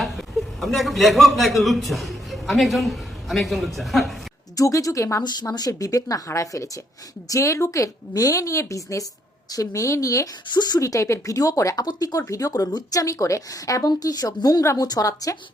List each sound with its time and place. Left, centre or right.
0.0 s a man's voice: centre
4.5 s a woman's voice: left
5.2 s a woman's voice: left
10.5 s speech: left
10.8 s a woman's voice: left